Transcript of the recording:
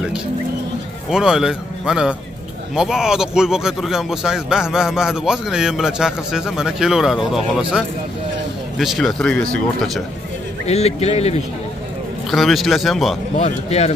10 oylik. Mana mabodo qo'y boqay turgan bo'lsangiz, bah bah bah deb ozgina yem bilan chaqirsangiz ham mana kelaveradi, xudo xolasa. Necha kilo tirik вес iga o'rtacha? 50 kilo, 55 kilo. 45 kilosi ham bor. Bor, bitta yarim.